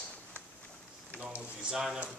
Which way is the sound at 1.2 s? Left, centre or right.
Right.